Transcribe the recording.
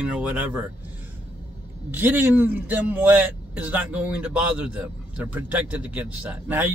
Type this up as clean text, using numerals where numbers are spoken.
Or whatever. Getting them wet is not going to bother them. They're protected against that. Now